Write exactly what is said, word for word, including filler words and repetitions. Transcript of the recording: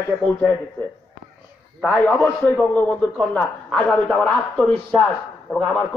পৌঁছায় দিচ্ছে। তাই অবশ্যই বঙ্গবন্ধুর কন্যা আগামীতে আমার আত্মবিশ্বাস এবং আমার।